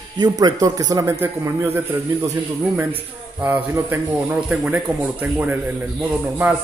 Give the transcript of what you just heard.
Y un proyector que solamente como el mío es de 3200 lumens, si no lo tengo en eco, como lo tengo en el modo normal.